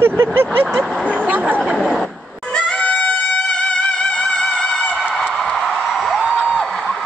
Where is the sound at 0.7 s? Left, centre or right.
Centre.